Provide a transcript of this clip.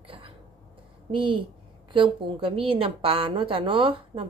ค่ะ มีเครื่องปรุงก็มีน้ำปลาเนาะจ้ะเนาะน้ำ